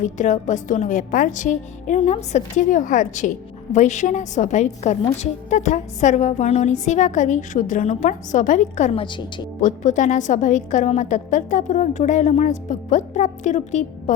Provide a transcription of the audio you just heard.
પવિત્ર વસ્તુનો વેપાર છે, એનું નામ સત્ય વ્યવહાર છે. વૈશ્યના સ્વાભાવિક કર્મો છે તથા સર્વ વર્ણોની સેવા કરવી શૂદ્રનું પણ સ્વાભાવિક કર્મ છે. પોતપોતાના સ્વાભાવિક કર્મમાં તત્પરતાપૂર્વક જોડાયેલો માણસ ભગવત પ્રાપ્તિરૂપી.